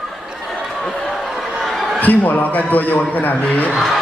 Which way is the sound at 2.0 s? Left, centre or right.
Left.